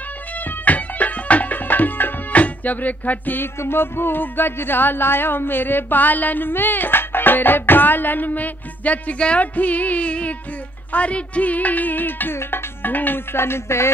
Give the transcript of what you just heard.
जब रे खटीक मोकू गजरा लायो मेरे बालन में, मेरे बालन में जच गयो ठीक, अरे ठीक, भूषण दे।